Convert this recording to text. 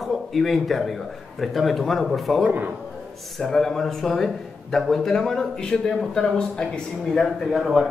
Y 20 arriba. Préstame tu mano, por favor. ¿Cómo no? Cerrá la mano suave, das vuelta la mano y yo te voy a apostar a vos a que sin mirar te voy a robar.